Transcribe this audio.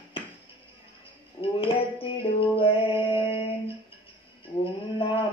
உயர்த்திடுவேன். உம்.